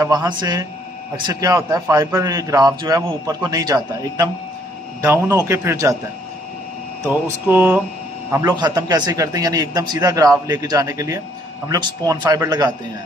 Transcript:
वहाँ से अक्सर क्या होता है, फाइबर ग्राफ जो है वो ऊपर को नहीं जाता, एकदम डाउन होके फिर जाता है। तो उसको हम लोग ख़त्म कैसे करते हैं, यानी एकदम सीधा ग्राफ लेके जाने के लिए हम लोग स्पॉन फाइबर लगाते हैं।